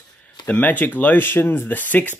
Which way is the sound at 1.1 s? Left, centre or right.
Left.